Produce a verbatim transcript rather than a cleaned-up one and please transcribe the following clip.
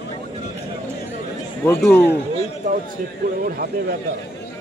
বটু। তাও সেভ করে ওর হাতে ব্যথা।